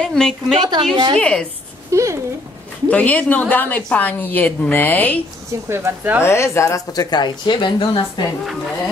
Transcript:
Myk, myk już jest. To jedną damy pani jednej. Dziękuję bardzo. Zaraz poczekajcie, będą następne.